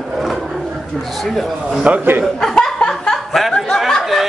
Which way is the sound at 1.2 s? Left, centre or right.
Centre.